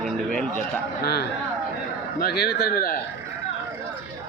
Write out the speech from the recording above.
2000 జత. మాకేమిస్తారు మీరు?